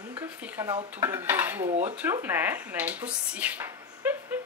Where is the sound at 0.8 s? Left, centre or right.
Centre.